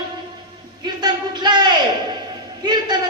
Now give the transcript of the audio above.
कीर्तन कुठलं आहे? कीर्तन.